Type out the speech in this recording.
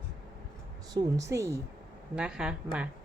04 นะคะ มา